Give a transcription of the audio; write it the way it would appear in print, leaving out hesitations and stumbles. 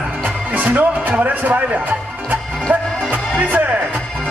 Y si no, el mariachi baila. ¡Hey! Dice.